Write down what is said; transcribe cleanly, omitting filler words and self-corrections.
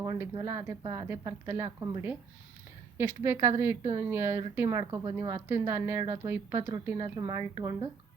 ತೊಗೊಂಡಿದ್ವಲ್ಲ, ಅದೇ ಪರ್ತದಲ್ಲೇ ಹಾಕ್ಕೊಂಬಿಡಿ. ಎಷ್ಟು ಬೇಕಾದರೂ ಹಿಟ್ಟು ರೊಟ್ಟಿ ಮಾಡ್ಕೊಬೋದು ನೀವು. 10ರಿಂದ 12 ಅಥವಾ 20 ರೊಟ್ಟಿನಾದರೂ ಮಾಡಿಟ್ಕೊಂಡು.